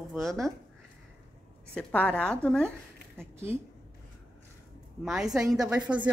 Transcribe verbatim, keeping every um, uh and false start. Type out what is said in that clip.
Giovana, separado, né? Aqui. Mas ainda vai fazer.